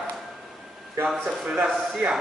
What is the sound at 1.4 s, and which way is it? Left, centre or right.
Speech, right.